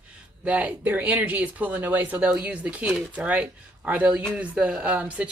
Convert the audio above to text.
That their energy is pulling away, so they'll use the kids, all right? Or they'll use the